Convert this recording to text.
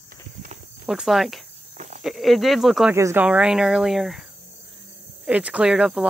Looks like, it did look like it was gonna rain earlier. It's cleared up a lot.